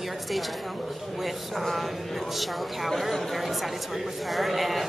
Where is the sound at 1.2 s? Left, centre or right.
Centre.